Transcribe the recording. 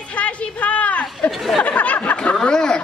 Hershey Park. Correct.